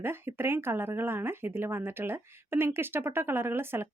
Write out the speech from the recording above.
ഇത്രയും കളറുകളാണ് ഇതിൽ വന്നിട്ടുള്ളത്. അപ്പം നിങ്ങൾക്ക് ഇഷ്ടപ്പെട്ട കളറുകൾ സെലക്ട്.